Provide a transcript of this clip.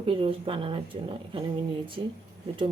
Roast বানানোর জন্য এখানে আমি নিয়েছি দুটো।